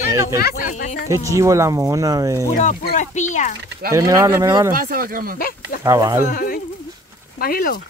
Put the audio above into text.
Qué chivo la mona, ve. Puro espía. Mira, míralo, míralo. Cabal. Bájilo.